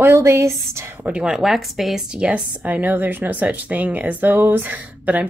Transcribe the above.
Oil-based or do you want it wax-based? Yes, I know there's no such thing as those, but I'm